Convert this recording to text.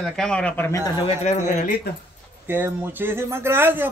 La cámara para mientras le voy a traer un regalito. Que muchísimas gracias.